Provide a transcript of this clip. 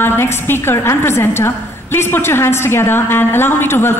Our next speaker and presenter, please put your hands together and allow me to welcome.